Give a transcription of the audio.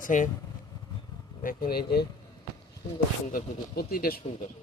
দেখেন এই যে সুন্দর সুন্দর পুকুর, প্রতিটা সুন্দর।